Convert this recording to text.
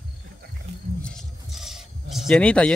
Llenita, llenita.